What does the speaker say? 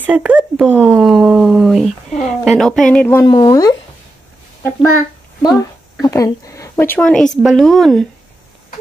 A good boy. And open it one more. Open. Which one is balloon?